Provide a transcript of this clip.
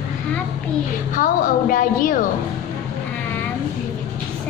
Happy. How old are you? I'm